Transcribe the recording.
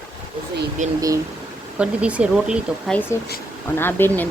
તો જો એ બેન બે કરી દીધી છે રોટલી, તો ખાય છે. અને આ બેનને.